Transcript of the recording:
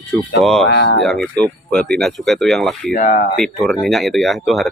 Bos. Yang itu betina juga itu yang lagi tidur nyenyak itu ya. Itu harga.